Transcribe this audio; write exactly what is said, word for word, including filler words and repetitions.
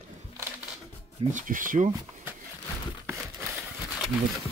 В принципе, все. Вот.